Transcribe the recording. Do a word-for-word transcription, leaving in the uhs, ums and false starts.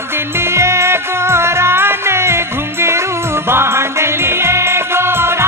लिए गोरा ने घुंघरू बांध लिए।